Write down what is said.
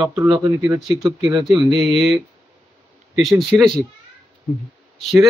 Doctor लोकांनी तिला checkup केलं, ते म्हणजे हे पेशंट सिरियस आहे, सिरियस.